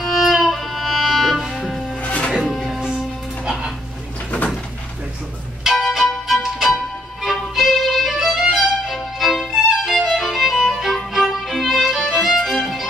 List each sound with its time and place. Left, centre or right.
0.0 s music: centre
2.0 s music: left
2.4 s music: centre
3.4 s music: centre
5.6 s music: centre
7.5 s violin: centre
9.8 s music: centre